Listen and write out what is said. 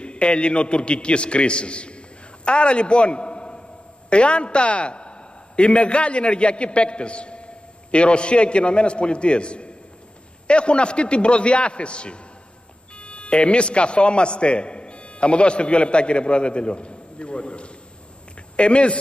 Ελληνοτουρκικής κρίσης. Άρα λοιπόν, εάν οι μεγάλοι ενεργειακοί παίκτες, η Ρωσία και οι Ηνωμένες Πολιτείες, έχουν αυτή την προδιάθεση, εμείς καθόμαστε, θα μου δώσετε 2 λεπτά κύριε Πρόεδρε, τελειώνω. Εμείς